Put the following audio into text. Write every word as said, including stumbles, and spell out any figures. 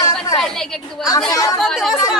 बच्चा लेके।